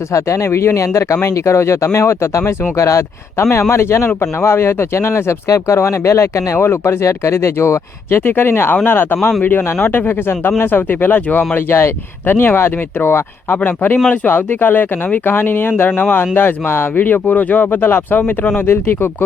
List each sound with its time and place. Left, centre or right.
0.1 s speech: left
3.5 s speech: left
6.7 s speech: left
8.2 s speech: left
8.7 s speech: left